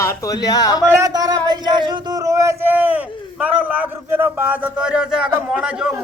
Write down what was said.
તો લ્યા. અમારા તારા પૈસા શું તું રોવે છે? મારો લાખ રૂપિયાનો બા જતો રહ્યો છે. આગળ મોણા જેવો.